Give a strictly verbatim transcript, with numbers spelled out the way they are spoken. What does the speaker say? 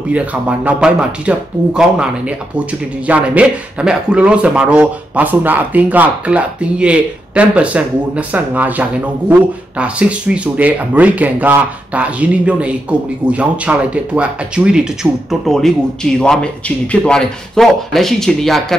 ပြီးတဲ့အခါမှာ နောက်ပိုင်းမှာ ဒီထက်ပိုကောင်းလာနိုင်တဲ့ opportunity ရနိုင်မယ်။ ဒါပေမဲ့ အခုလောလောဆယ်မှာတော့ ဘာစီလိုနာအသင်းက ကလပ်အသင်းရဲ့ဆယ်ရာခိုင်နှုန်းကို နှစ်ဆယ့်ငါးရာခိုင်နှုန်းကို ဒါ Sixth Street ဆိုတဲ့ American က ဒါအရင်းနှီးမြှုပ်နှံရေးကုမ္ပဏီကို ရောင်းချလိုက်တဲ့အတွက် အကြွေးတွေတချို့တော်တော်လေးကို ကြေသွားမယ့်အခြေအနေဖြစ်သွားတယ်။ ဆိုတော့ လက်ရှိအခြေအနေက